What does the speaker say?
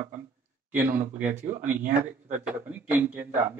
10 हुनु पुगेको थियो। अनि यहाँ यतातिर पनि 10 10 र 100।